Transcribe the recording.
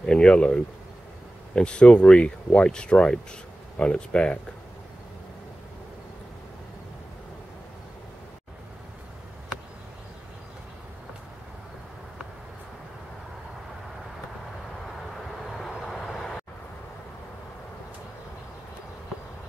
and yellow and silvery white stripes on its back.